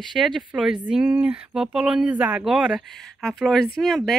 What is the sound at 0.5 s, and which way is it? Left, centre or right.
Speech, centre.